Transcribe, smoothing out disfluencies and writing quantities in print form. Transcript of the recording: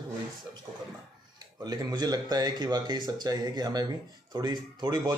वही सब उसको करना। और लेकिन मुझे लगता है कि वाकई सच्चाई है कि हमें भी थोड़ी थोड़ी बहुत।